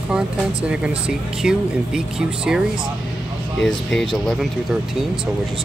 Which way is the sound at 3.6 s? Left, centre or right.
Centre.